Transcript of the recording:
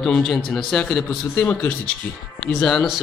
Момченце, навсякъде по света има къщички. И за Ана.